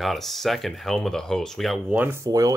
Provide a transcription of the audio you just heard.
Got a second Helm of the Host. We got one foil.